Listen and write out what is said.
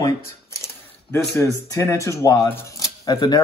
This is 10 inches wide. At the